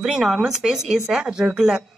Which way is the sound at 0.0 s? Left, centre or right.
Centre.